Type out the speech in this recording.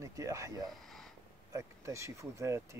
أحيا، أكتشف ذاتي.